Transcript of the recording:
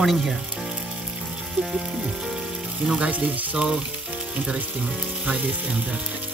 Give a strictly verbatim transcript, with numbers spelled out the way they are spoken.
Morning here. You know guys, this is so interesting. Try this and uh,